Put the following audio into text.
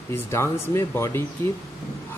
इस डांस में बॉडी की।